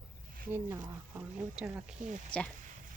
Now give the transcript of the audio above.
นี่หน่อของนิ้วจระเข้จ้ะ